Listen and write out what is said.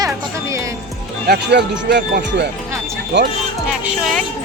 আর কত? 101, 201, 501। আচ্ছা। ধর। 101।